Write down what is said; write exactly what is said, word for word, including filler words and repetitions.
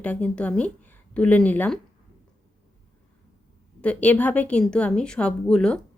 এটা কিন্তু আমি তুলে নিলাম। তো এভাবে কিন্তু আমি সবগুলো।